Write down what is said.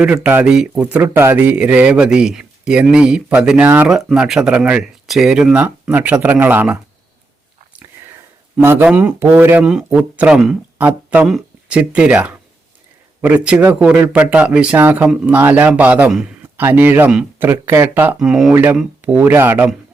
പൂരുരുട്ടാതി, ഉത്രട്ടാതി, രേവതി എന്നീ 16 നക്ഷത്രങ്ങൾ ചേരുന്ന നക്ഷത്രങ്ങളാണ്. മകം, പൂരം, ഉത്രം, അത്തം, ചിത്തിര. വൃശ്ചികക്കൂറിൽപ്പെട്ട വിശാഖം നാലാം പാദം, അനിഴം, തൃക്കേട്ട, മൂലം, പൂരാടം.